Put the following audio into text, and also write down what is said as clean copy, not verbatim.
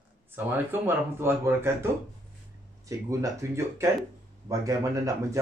Assalamualaikum warahmatullahi wabarakatuh. Cikgu nak tunjukkan bagaimana nak menjawab.